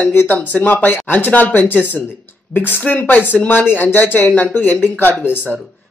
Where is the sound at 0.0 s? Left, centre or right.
Left.